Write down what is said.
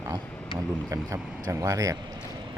เอามาลุ้นกันครับจังหวะแรก